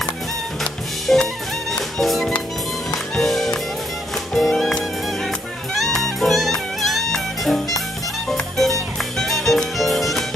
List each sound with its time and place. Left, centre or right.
1.0 s music: centre